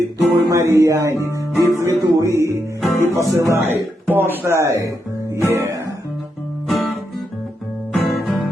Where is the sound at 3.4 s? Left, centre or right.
Right.